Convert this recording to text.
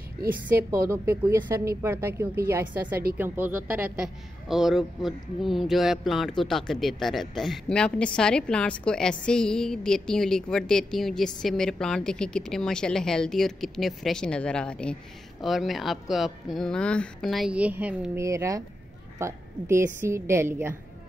इससे पौधों पे कोई असर नहीं पड़ता क्योंकि ये आहिस्ता आहिस्ता डिकम्पोज होता रहता है और जो है प्लांट को ताकत देता रहता है। मैं अपने सारे प्लांट्स को ऐसे ही देती हूँ, लिक्विड देती हूँ, जिससे मेरे प्लांट देखें कितने माशाल्लाह हेल्दी और कितने फ्रेश नज़र आ रहे हैं। और मैं आपको अपना ये है मेरा देसी डहलिया।